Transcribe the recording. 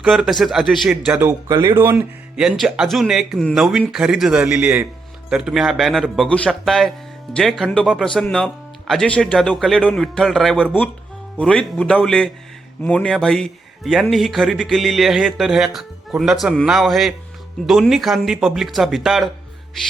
कर तसेच अजय शेठ जाधव कलेढोण यांची अजून एक नवीन खरेदी झालेली आहे. तर तुम्ही हा बॅनर बघू शकताय. जय खंडोबा प्रसन्न, अजय शेठ जाधव कलेढोण, विठ्ठल ड्रायव्हर बूथ, रोहित बुधावले, मोन्याभाई यांनी ही खरेदी केलेली आहे. तर ह्या खोंडाचं नाव आहे दोन्ही खांदी पब्लिकचा भिताड.